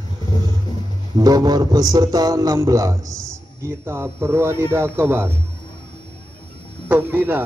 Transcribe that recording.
Nomor peserta 16, Gita Perwanida Kobar. Pembina